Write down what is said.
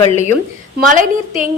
மழைநீர் தேங்கி.